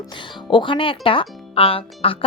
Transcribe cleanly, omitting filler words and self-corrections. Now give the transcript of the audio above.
ওখানে একটা আঁকা।